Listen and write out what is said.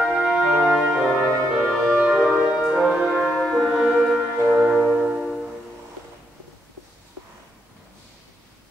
(no speech)